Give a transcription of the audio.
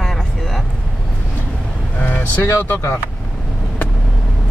De la ciudad. Sigue autocar.